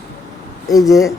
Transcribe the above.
এই যে।